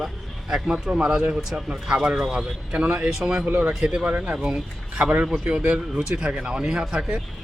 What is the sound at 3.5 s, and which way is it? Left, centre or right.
Speech, right.